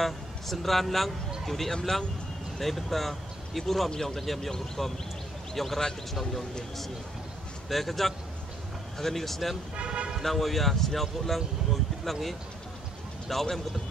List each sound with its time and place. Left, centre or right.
0.0 s a man's voice: centre
3.9 s speech: centre
4.2 s speech: centre
7.7 s speech: centre